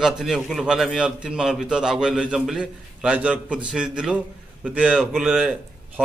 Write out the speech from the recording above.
গাঁথনি সকলো ফালে আমি আৰু 3 মাহৰ ভিতৰত আগুৱাই লৈ যাম বুলি ৰাইজক প্ৰতিশ্ৰুতি দিলোঁ। গতিকে সকলোৰে।